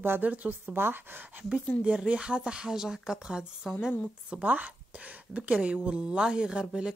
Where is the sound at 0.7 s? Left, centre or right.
Right.